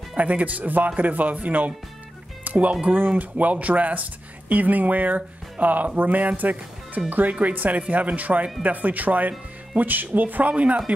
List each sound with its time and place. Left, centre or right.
0.2 s speech: right